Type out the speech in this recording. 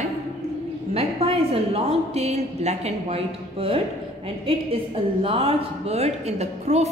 Magpie is a long-tailed black and white bird, and it is a large bird in the crow.